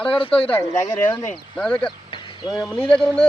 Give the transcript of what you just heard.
అడగడుతావు ఇలా. నీ దగ్గర ఏముంది? నా దగ్గర, నీ దగ్గర ఉన్నది.